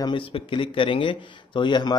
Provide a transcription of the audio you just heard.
हम इस पर क्लिक करेंगे तो ये हमारा।